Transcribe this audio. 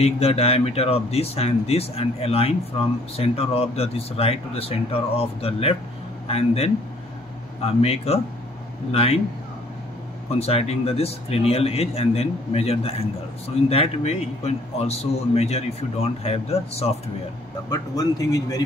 Take the diameter of this and this and align from center of the this right to the center of the left, and then make a line coinciding this cranial edge and then measure the angle. So in that way you can also measure if you don't have the software. But one thing is very